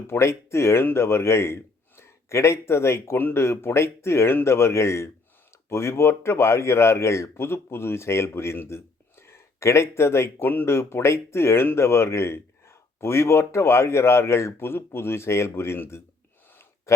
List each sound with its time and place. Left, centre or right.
0.1 s speech: left